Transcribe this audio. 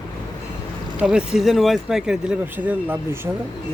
তবে season wise পাইকারি দিলে ব্যবসায়ীদের লাভ বেশি হবে।